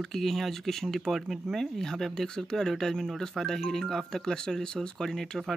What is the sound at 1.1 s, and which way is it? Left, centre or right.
Speech, centre.